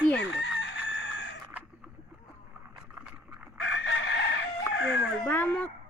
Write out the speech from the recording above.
Revolvamos.